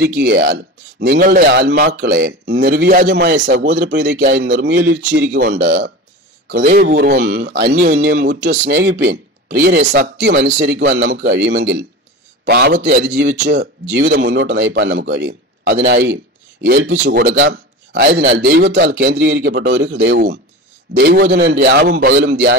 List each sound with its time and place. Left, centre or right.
0.2 s speech: right
3.8 s a man's voice: right
13.3 s a man's voice: right
22.3 s a man's voice: right